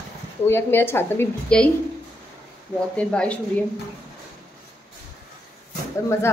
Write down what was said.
तो यार मेरा छाता भी भीग गया ही, बहुत तेज बारिश हो रही है पर मज़ा।